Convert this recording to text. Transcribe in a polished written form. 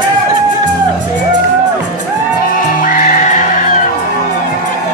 (no speech)